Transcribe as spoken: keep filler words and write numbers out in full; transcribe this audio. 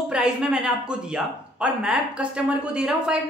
Price में मैंने आपको दिया और मैं कस्टमर को दे रहा हूँ फाइव।